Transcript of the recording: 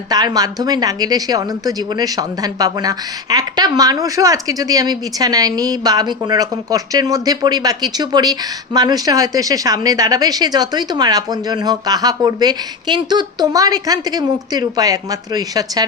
তার মাধ্যমে না গেলে সে অনন্ত জীবনের সন্ধান পাবো না। একটা মানুষও আজকে যদি আমি বিছানায় নিই বা আমি কোনো রকম কষ্টের মধ্যে পড়ি বা কিছু পড়ি, মানুষটা হয়তো এসে সামনে দাঁড়াবে, সে যতই তোমার আপনজন হোক, আহা করবে, কিন্তু তোমার এখান থেকে মুক্তির উপায় একমাত্র ঈশ্বর ছাড়া।